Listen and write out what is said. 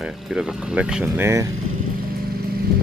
A bit of a collection there.